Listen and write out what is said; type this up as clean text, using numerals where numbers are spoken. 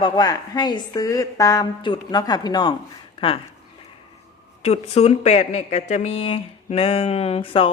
บอกว่าให้ซื้อตามจุดเนาะค่ะพี่น้องค่ะ จุด08เนี่ยก็จะมี1 2